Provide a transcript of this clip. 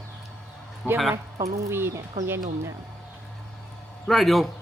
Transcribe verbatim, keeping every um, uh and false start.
เยอะไหม ของใครนะ ของลุงวีเนี่ยของยายหนุ่มเนี่ย ไร่เดียว